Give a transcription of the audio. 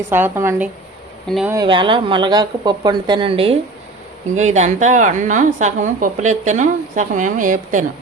స్వాగతం అండి. నేను ఈవేళ ములగాకు పప్పు వండుతానండి. ఇంకా ఇదంతా అన్నం సగం పప్పులు ఎత్తాను, సగం ఏమో వేపుతాను.